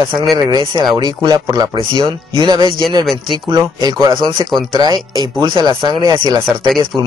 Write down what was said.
La sangre regrese a la aurícula por la presión y una vez lleno el ventrículo, el corazón se contrae e impulsa la sangre hacia las arterias pulmonares.